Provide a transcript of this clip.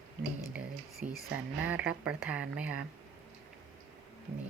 นี่เลยสีสันน่ารับประทานไหมคะ นี่